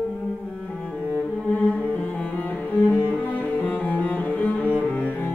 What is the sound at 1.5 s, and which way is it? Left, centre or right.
Cello, left.